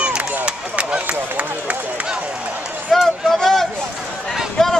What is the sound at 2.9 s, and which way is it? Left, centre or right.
Run, centre.